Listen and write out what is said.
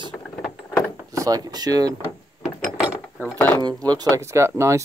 Just like it should. Everything looks like it's got nice